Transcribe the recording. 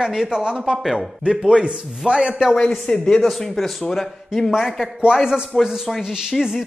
Caneta lá no papel. Depois, vai até o LCD da sua impressora e marca quais as posições de X, Y.